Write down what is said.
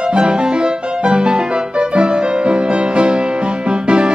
(no speech)